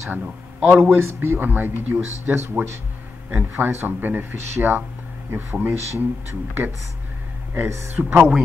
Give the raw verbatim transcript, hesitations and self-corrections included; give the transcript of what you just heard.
Channel. Always be on my videos, just watch and find some beneficial information to get a super win.